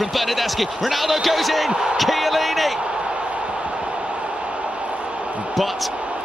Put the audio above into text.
From Bernardeschi, Ronaldo goes in, Chiellini. But